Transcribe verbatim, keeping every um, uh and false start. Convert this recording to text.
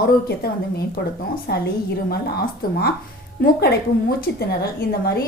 ஆரோக்கியத்தை வந்து மேம்படுத்தும். சளி, இருமல், ஆஸ்துமா, மூக்கடைப்பு, மூச்சு திணறல் இந்த மாதிரி.